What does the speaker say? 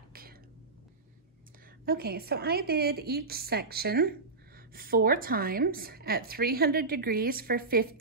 Okay, so I did each section 4 times at 300 degrees for 15